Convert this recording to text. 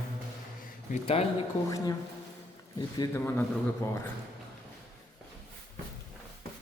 Вітальні, кухні і підемо на другий поверх.